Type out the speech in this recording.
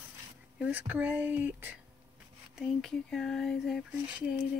It was great. Thank you guys. I appreciate it.